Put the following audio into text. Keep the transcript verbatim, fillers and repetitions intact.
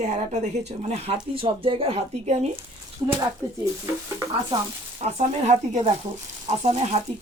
চেহারাটা দেখেছো? মানে হাতি, সব জায়গার হাতিকে আমি তুলে রাখতে চেয়েছি। আসাম, আসামের হাতিকে দেখো, আসামের হাতি।